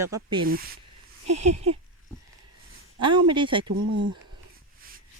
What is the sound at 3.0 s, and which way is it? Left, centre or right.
Speech, centre.